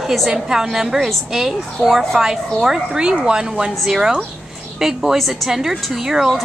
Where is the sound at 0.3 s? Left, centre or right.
Centre.